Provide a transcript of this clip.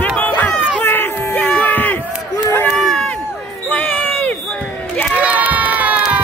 Keep moving! Squeeze! Squeeze! Squeeze! Squeeze! Yeah!